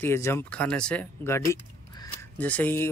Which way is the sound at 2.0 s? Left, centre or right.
Centre.